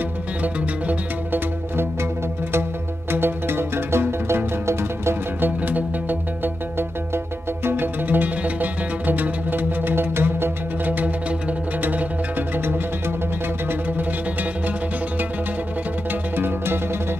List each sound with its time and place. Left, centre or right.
0.4 s music: right
3.1 s music: right
5.4 s music: right
11.8 s music: right
16.3 s music: right